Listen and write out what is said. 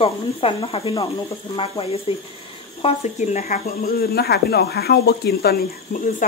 กล้องมันสั่นเนาะค่ะพี่น้อง หนูก็สิหมักไว้จั่งซี้ พอสิกินนะคะ มื้ออื่นเนาะค่ะพี่น้อง ถ้าเฮาบ่กินตอนนี้ มื้ออื่นเช้า